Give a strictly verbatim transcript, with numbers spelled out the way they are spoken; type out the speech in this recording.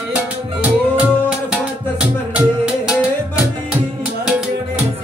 او ہر فتس برے بری۔